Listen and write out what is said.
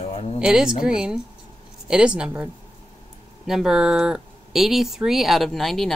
I don't know. It is green. It is numbered. Number 83 out of 99.